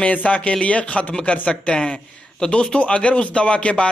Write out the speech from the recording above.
हमेशा के लिए ख़त्म कर सकते हैं। तो दोस्तों अगर उस दवा के बारे